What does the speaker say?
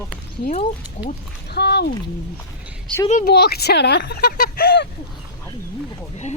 কেউ কোথাও নেই, শুধু বক ছাড়া। আর এই ঘরগুলো।